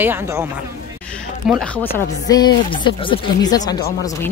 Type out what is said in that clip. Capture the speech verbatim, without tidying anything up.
عند عمر. مول الأخوات راه بزاف بزاف بزاف الهميزات عند عمر زوينين.